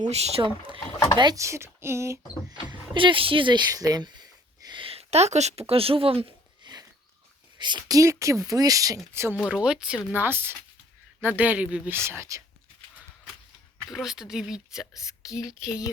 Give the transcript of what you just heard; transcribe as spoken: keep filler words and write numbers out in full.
Що вечір і вже всі зайшли. Також покажу вам, скільки вишень в цьому році в нас на дереві висять. Просто дивіться, скільки їх.